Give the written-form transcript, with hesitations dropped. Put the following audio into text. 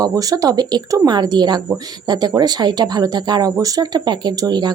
অবশ্য, তবে একটু মার দিয়ে রাখবো যাতে করে শাড়িটা ভালো থাকে। আর অবশ্যই একটা প্যাকেট জড়িয়ে রাখবো।